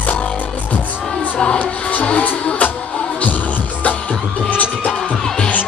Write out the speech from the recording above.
Side of his best friend's ride, trying to holler at me.